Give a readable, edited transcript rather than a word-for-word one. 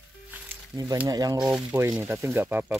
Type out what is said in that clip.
Ini banyak yang roboh ini, tapi nggak apa-apa.